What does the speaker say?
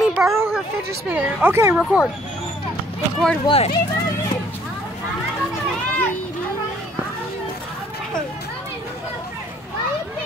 Me borrow her fidget spinner. Okay, record. Record what?